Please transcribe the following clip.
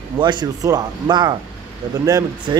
مؤشر السرعة مع برنامج 90.